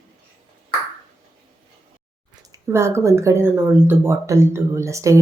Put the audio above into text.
ಇವಾಗ ಒಂದು ಕಡೆ ನಾನು ಅವಳದು ಬಾಟಲ್ದು ಎಲ್ಲ.